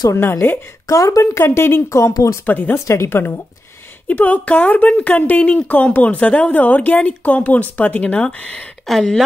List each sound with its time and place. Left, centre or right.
0.1 s speech: left
0.8 s a woman's voice: left
1.4 s speech: left
2.4 s a woman's voice: left
2.9 s a woman's voice: left; by 9.2 s centre